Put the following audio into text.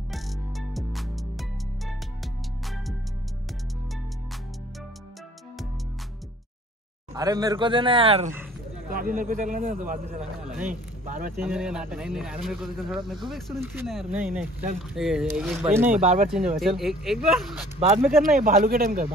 अरे मेरे को देना यार, तो अभी मेरे को चलना देना, तो बाद में चलाने वाला। नहीं, बार बार चेंज होने का नाटक। नहीं नहीं, अरे मेरे को तो थोड़ा, मेरे को भी एक्सपीरियंस चाहिए ना यार। नहीं नहीं चल। एक बार, नहीं, बार बार चेंज होगा, चल। एक बार। बाद में करना है, भालू के टाइम कर।